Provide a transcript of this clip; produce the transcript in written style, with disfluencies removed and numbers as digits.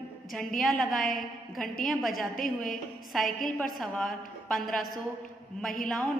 झंडियां लगाए, घंटियां बजाते हुए साइकिल पर सवार 1500 महिलाओं।